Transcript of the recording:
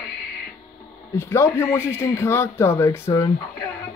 Ich glaube, hier muss ich den Charakter wechseln.